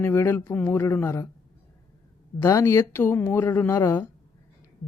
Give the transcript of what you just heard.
వెడల్పు మూరెడున్నర, దాని ఎత్తు మూరెడున్నర.